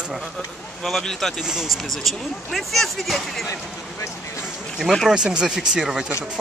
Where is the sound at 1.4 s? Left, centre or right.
Centre.